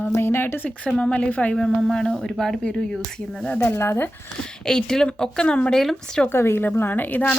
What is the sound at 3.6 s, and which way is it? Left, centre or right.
Speech, left.